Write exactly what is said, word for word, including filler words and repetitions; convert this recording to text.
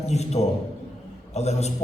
Ніхто. Але Господь.